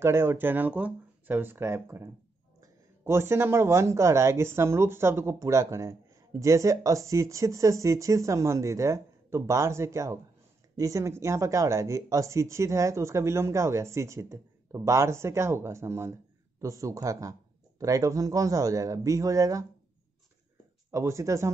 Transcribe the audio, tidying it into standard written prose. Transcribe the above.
करें और चैनल को सब्सक्राइब करें। क्वेश्चन नंबर 1 कह रहा है कि समरूप शब्द को पूरा करें। जैसे अशिक्षित से शिक्षित संबंधित है तो बाढ़ से क्या होगा। जैसे मैं यहाँ पर क्या हो रहा है कि अशिक्षित है तो उसका विलोम क्या हो गया, शिक्षित, तो बाढ़ से क्या होगा संबंध, तो सूखा का। तो राइट ऑप्शन कौन सा हो जाएगा, बी हो जाएगा। अब उसी तरह से हम।